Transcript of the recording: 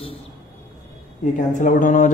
ये cancel out होना हो।